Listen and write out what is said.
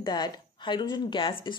That hydrogen gas is